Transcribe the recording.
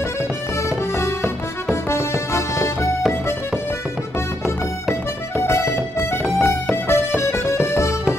(no speech)